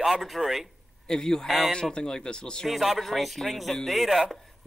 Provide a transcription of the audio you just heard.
Arbitrary. If you have something like this, it'll certainly these arbitrary help you strings of do data.